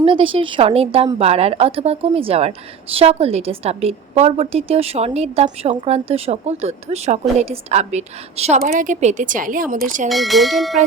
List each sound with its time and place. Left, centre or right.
0.0 s a woman's voice: right
10.1 s speech: centre